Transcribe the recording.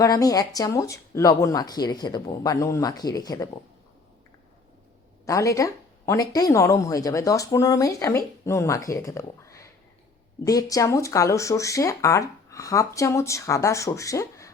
এবার আমি 1 চামচ লবণ মাখিয়ে রেখে দেবো বা নুন মাখিয়ে রেখে দেবো, তাহলে এটা অনেকটাই নরম হয়ে যাবে। 10-15 মিনিট আমি নুন মাখিয়ে রেখে দেবো। 1.5 চামচ কালো সর্ষে আর হাফ চামচ সাদা সর্ষে।